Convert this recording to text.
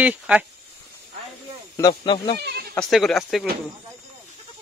আয়, দাও নাও নাও, আস্তে করে আস্তে করে তুলো।